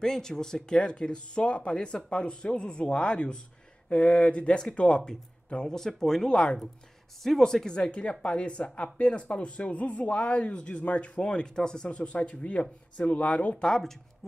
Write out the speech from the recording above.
Repente você quer que ele só apareça para os seus usuários de desktop. Então você põe no largo. Se você quiser que ele apareça apenas para os seus usuários de smartphone, que estão acessando seu site via celular ou tablet,